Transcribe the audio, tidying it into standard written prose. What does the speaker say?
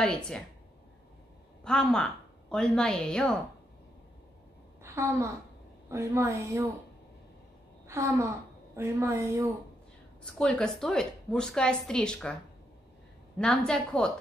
Говорите. 파마 얼마예요? 파마 얼마예요? 파마 얼마예요? Сколько стоит мужская стрижка? 남자 컷.